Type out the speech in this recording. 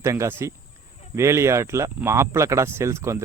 தென்காசி வேலியாட்டில் மாப்பிள்ளை கடை சேல்ஸ்க்கு வந்து.